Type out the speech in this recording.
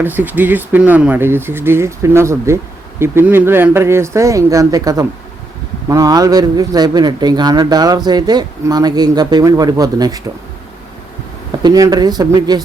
6 digits pin అనమాట. ఇది 6 digits pin వస్తుంది. ఈ పిన్ ఇందులో ఎంటర్ చేస్తే ఇంకా అంతే కథం, మనం ఆల్ వెరిఫికేషన్స్ అయిపోయినట్టే. ఇంకా $100 అయితే మనకి ఇంకా పేమెంట్ పడిపోద్ది. నెక్స్ట్ ఆ పిన్ ఎంటర్ చేసి సబ్మిట్ చేస్తే.